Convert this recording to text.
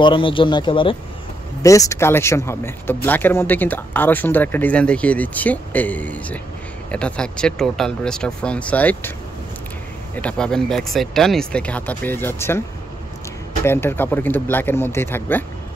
গরমের জন্য একেবারে বেস্ট কালেকশন হবে। তো ব্ল্যাকের মধ্যে কিন্তু আরও সুন্দর একটা ডিজাইন দেখিয়ে দিচ্ছি। এই যে এটা থাকছে টোটাল ড্রেসটার ফ্রন্ট সাইড, এটা পাবেন ব্যাক সাইডটা, নিচ থেকে হাতা পেয়ে যাচ্ছেন। প্যান্টের কাপড় কিন্তু ব্ল্যাকের মধ্যেই থাকবে।